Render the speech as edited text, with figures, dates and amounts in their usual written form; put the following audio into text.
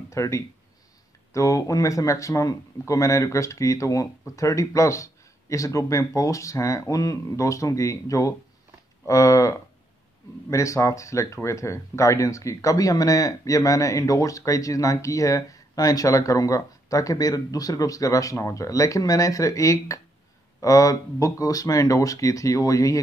30, तो उनमें से मैक्सिमम को मैंने रिक्वेस्ट की, तो वो 30 प्लस इस ग्रुप में पोस्ट्स हैं उन दोस्तों की जो मेरे साथ सिलेक्ट हुए थे गाइडेंस की। कभी मैंने इंडोर्स कई चीज़ ना की है, ना इंशाल्लाह करूँगा, ताकि मेरे दूसरे ग्रुप्स का रश ना हो जाए। लेकिन मैंने सिर्फ एक बुक उसमें इंडोर्स की थी, वो यही है।